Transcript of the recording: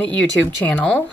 YouTube channel.